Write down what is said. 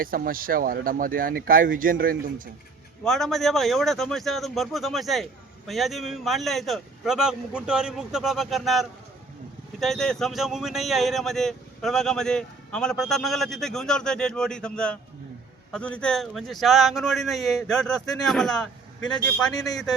काय समस्या वार्डामध्ये आणि काय विजन राहील तुमचं? वार्डामध्ये हे बघा, एवढ्या समस्या, अजून भरपूर समस्या आहे, पण या जे मी मांडल्या इथं प्रभाग गुंठेवारी मुक्त प्रभाग करणार. इथं इथे स्मशानभूमी नाही आहे एरियामध्ये, प्रभागामध्ये. आम्हाला प्रतापनगरला तिथे घेऊन जावं लागतं डेड बॉडी समजा. अजून इथे म्हणजे शाळा, अंगणवाडी नाही आहे, धड रस्ते नाही, आम्हाला पिण्याचे पाणी नाही इथे.